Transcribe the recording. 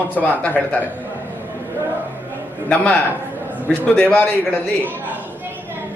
ಅಂತ ಹೇಳ್ತಾರೆ. ನಮ್ಮ ವಿಷ್ಣು ದೇವಾಲಯಗಳಲ್ಲಿ.